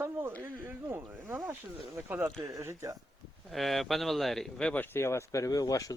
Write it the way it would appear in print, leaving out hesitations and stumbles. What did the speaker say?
Само, ну, на наше накладати життя. Пане Валерій, вибачте, я вас перебив вашу.